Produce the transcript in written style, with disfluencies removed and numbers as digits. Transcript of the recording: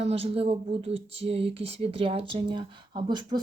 Можливо, будуть якісь відрядження, або ж просто.